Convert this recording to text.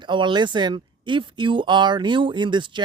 Our lesson. If you are new in this channel.